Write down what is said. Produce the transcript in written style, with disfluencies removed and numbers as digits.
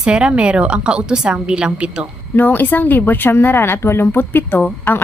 Ramero ang Kautusang Bilang 7. Noong 1987, ang